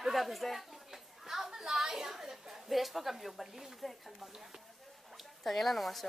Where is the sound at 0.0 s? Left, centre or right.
Centre.